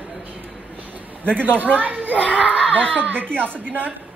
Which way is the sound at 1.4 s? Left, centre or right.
Right.